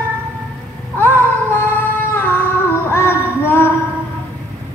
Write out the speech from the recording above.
Allahu Akbar.